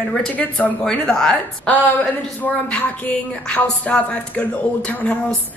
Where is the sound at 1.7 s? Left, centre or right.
Centre.